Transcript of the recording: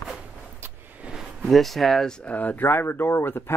This has a driver door with a